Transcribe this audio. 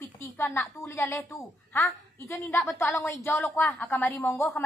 Pitih tu anak tu, lai jaleh tu. Ha? Ijan indak bantuak alango ijau lo ko ah. Kamari monggo, kamari.